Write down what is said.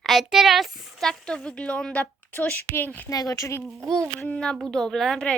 Ale teraz tak to wygląda, coś pięknego, czyli główna budowla. Naprawdę.